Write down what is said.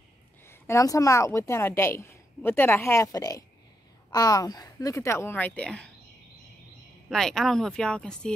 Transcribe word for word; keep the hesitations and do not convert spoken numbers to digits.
And I'm talking about within a day, within a half a day. Um, look at that one right there. Like, I don't know if y'all can see.